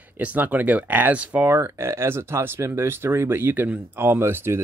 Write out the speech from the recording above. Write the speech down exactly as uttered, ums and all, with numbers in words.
It's not gonna go as far as a Topspin Boost three, but you can almost do the